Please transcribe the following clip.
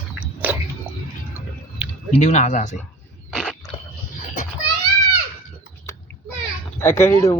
হিন্দি কোনো আজা আছে। একা হিডো।